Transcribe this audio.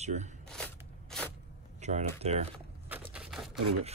Dried up there a little bit.